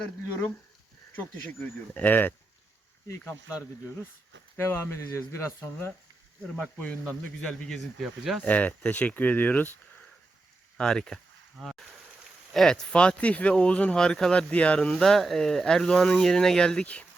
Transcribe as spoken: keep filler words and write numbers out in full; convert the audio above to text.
Diliyorum. Çok teşekkür ediyorum. Evet. İyi kamplar diliyoruz. Devam edeceğiz. Biraz sonra ırmak boyundan da güzel bir gezinti yapacağız. Evet, teşekkür ediyoruz. Harika. Evet, Fatih ve Oğuz'un Harikalar Diyarı'nda e, Erdoğan'ın yerine geldik.